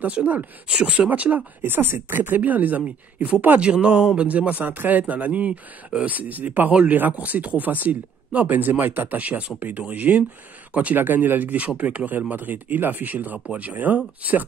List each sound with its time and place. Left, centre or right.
0.2 s speech: right
1.6 s speech: right
3.6 s speech: right
11.0 s speech: right